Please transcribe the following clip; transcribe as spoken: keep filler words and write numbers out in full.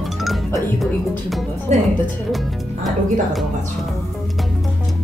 아, 이거 이거 들고 가요? 네. 내 채로? 아, 여기다가 넣어가지고.